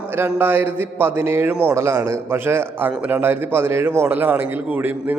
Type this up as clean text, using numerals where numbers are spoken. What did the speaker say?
2017 മോഡലാണ്. പക്ഷേ 2017 മോഡലാണെങ്കിൽ കൂടിയും.